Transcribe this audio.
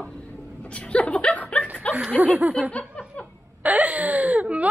لبای خود.